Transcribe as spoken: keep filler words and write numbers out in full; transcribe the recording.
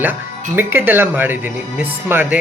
ಮಿಕ್ಕಿದ್ದೆಲ್ಲ ಮಾಡಿದ್ದೀನಿ, ಮಿಸ್ ಮಾಡದೆ.